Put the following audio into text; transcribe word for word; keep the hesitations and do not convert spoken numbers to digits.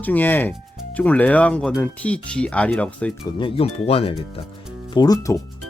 중에 조금 레어한 거는 티지알이라고 써있거든요. 이건 보관해야겠다. 보루토.